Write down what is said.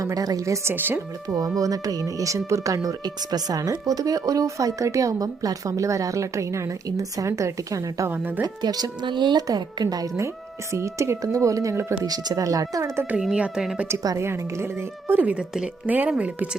നമ്മുടെ railway station. നമ്മൾ പോകാൻ പോകുന്ന ട്രെയിൻ യശ്വന്ത്പൂർ കണ്ണൂർ എക്സ്പ്രസ് ആണ്. പൊതുവെ ഒരു 5:30 ആകുമ്പം പ്ലാറ്റ്ഫോമിൽ വരാറുള്ള ട്രെയിനാണ്. ഇന്ന് 7:30-ക്കാണ് കേട്ടോ വന്നത്. അത്യാവശ്യം നല്ല തിരക്കുണ്ടായിരുന്നേ. സീറ്റ് കിട്ടുന്ന പോലും ഞങ്ങൾ പ്രതീക്ഷിച്ചതല്ല. തവണത്തെ ട്രെയിൻ യാത്രയെ പറ്റി പറയുകയാണെങ്കിൽ ഒരു വിധത്തിൽ നേരം വെളുപ്പിച്ച്.